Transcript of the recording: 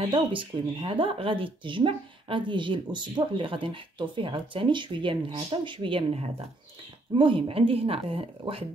هذا وبسكوي من هذا، غادي تجمع، غادي يجي الأسبوع اللي غادي نحطو فيه عاوتاني شوية من هذا وشوية من هذا. المهم عندي هنا واحد.